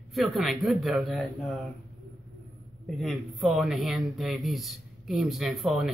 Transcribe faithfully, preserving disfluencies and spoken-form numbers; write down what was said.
Feel kinda good though that uh, they didn't fall in the hand. They, these games didn't fall in the